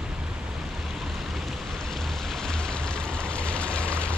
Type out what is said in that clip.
(no speech)